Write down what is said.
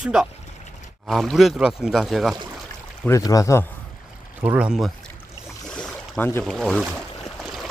아, 물에 들어왔습니다. 제가 물에 들어와서 돌을 한번 만져보고, 어이구.